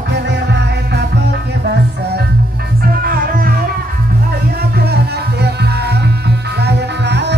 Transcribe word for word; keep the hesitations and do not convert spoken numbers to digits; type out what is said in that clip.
Rela eta beuki bosen. Semarang aya. Lain.